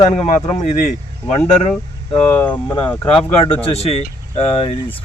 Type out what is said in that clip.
దానికి మాత్రం ఇది వండరు. మన క్రాప్ గార్డ్ వచ్చేసి ఇది.